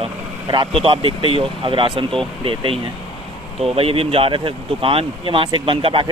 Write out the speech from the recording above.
रात को तो आप देखते ही हो, अग्रासन तो देते ही हैं। तो वही अभी हम जा रहे थे दुकान, ये वहाँ से एक बंद का पैकेट।